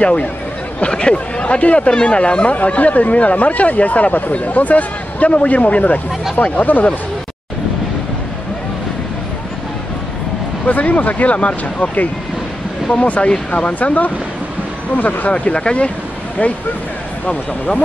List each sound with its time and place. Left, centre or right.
0.0 s speech: left
10.7 s speech: left